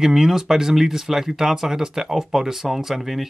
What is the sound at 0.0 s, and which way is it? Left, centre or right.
Speech, centre.